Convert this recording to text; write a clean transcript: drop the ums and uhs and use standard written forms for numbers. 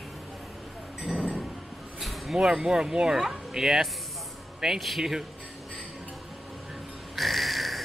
More, more, more. Yes. Thank you.